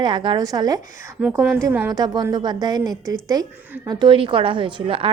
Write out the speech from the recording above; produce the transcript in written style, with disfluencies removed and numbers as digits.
2011 সালে মুখ্যমন্ত্রী মমতা বন্দ্যোপাধ্যায়ের নেতৃত্বেই তৈরি করা হয়েছিল। আর।